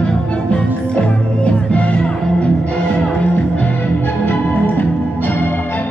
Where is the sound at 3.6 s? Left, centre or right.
Left.